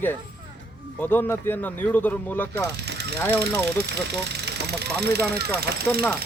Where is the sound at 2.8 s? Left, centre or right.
Right.